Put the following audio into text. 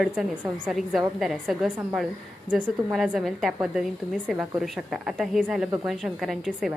अडचणी, संसारिक जबाबदाऱ्या सगळं सांभाळून जसं तुम्हाला जमेल त्या पद्धतीने तुम्ही सेवा करू शकता. आता हे झालं भगवान शंकरांची सेवा.